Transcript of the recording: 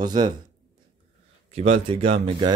עוזב. קיבלתי גם מגהץ.